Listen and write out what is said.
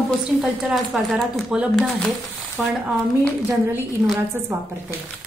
Composting culture आज बाजारात उपलब्ध आहे, पण मी जनरली इनोराचंच वापरते.